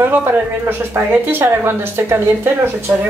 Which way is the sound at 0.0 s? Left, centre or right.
Right.